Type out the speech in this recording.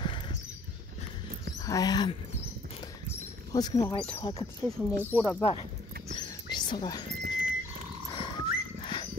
I was going to wait till I could see some more water, but just sort of.